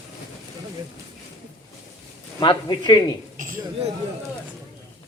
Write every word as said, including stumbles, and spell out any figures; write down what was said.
মাত বুঝছেনি?